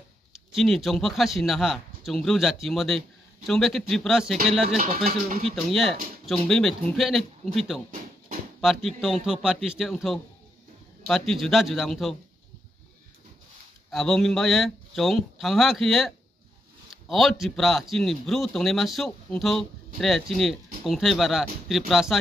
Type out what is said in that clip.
Chini chung pho khasi na ha, chung Bru jati mo dei. Chung bekhe Tripura second largest population ongphi tong ye, chung being bai thungphi nai ongphi tong. Party tongthou, party state ongthou, party juda juda ongthou. Abo mi ba ye chung thangha khe ye all Tripura chini Bru tongnaima suh ongthou, tre chini kongthai bara Tiprasa.